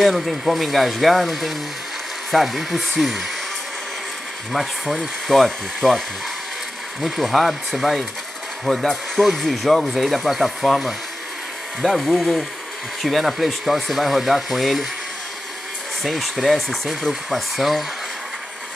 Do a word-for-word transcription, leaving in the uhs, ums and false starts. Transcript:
Não tem como engasgar, não tem, sabe, impossível. Smartphone top, top. Muito rápido, você vai rodar todos os jogos aí da plataforma da Google. O que tiver na Play Store, você vai rodar com ele sem estresse, sem preocupação.